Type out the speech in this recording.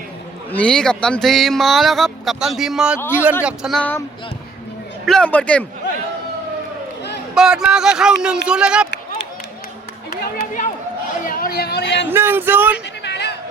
หนีกับตันทีมมาแล้วครับ กับตันทีมมาเยือนกับสนาม เริ่มเปิดเกม เปิดมาก็เข้า1-0เลยครับ 1-0